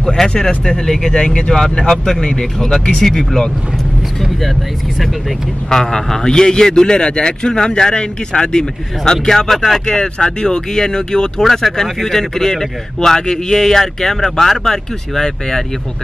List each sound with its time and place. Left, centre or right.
0.0 s a man's voice: centre
5.7 s a man's voice: centre
9.9 s a man's voice: centre